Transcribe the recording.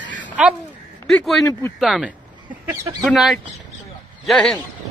अब भी कोई नहीं पूछता हमें। गुड नाइट, जय हिंद।